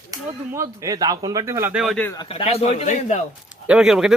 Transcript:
মধু মধু। এ দাও কোন বাড়িতে ফেলা দে ওই। দাও, দইতে দাও। এবার কি করবো? কেটে।